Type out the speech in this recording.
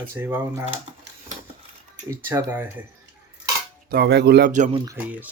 સેવાઓના ઈચ્છા થાય છે. તો હવે ગુલાબજામુન ખાઈએ.